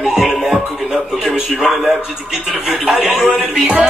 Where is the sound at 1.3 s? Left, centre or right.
Centre.